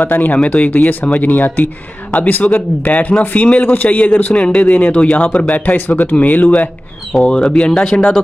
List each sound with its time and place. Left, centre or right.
0.0 s speech: left
7.4 s speech: left